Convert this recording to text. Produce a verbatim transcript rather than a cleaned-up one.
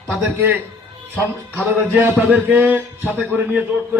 তাদেরকে খালেদা জিয়া তাদেরকে সাথে করে নিয়ে জোট করে।